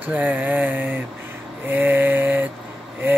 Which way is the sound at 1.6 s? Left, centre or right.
Right.